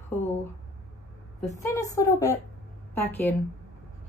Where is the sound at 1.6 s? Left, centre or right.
Centre.